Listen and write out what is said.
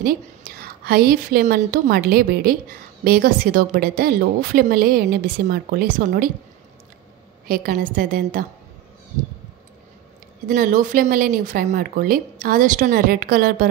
High ಫ್ಲೇಮಂತೂ ಮಾಡಲೇಬೇಡಿ, ಬೇಗ ಸಿದೋಗ್ಬಿಡುತ್ತೆ. Low ಫ್ಲೇಮಲ್ಲೇ ಎಣ್ಣೆ ಬಿಸಿ ಮಾಡ್ಕೊಳ್ಳಿ. ಸೊ ನೋಡಿ ಹೇಗೆ ಕಾಣಿಸ್ತಾ ಇದೆ ಅಂತ. ಇದನ್ನು ಲೋ ಫ್ಲೇಮಲ್ಲೇ ನೀವು ಫ್ರೈ ಮಾಡ್ಕೊಳ್ಳಿ. ಆದಷ್ಟು ನಾನು ರೆಡ್ ಕಲರ್ ಬರೋ.